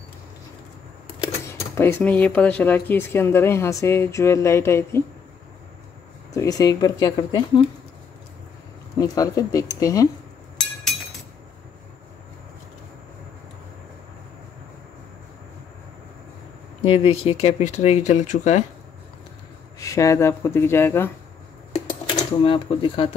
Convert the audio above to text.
पर इसमें ये पता चला कि इसके अंदर है, यहाँ से जो है लाइट आई थी। तो इसे एक बार क्या करते हैं हम निकाल के देखते हैं। ये देखिए कैपेसिटर एक जल चुका है, शायद आपको दिख जाएगा, तो मैं आपको दिखाता।